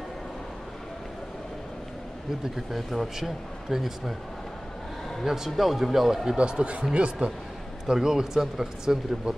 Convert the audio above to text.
Это какая-то вообще теннисная. Меня всегда удивляло, когда столько места в торговых центрах в центре.